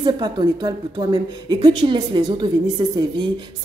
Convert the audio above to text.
Pas ton étoile pour toi-même et que tu laisses les autres venir se servir.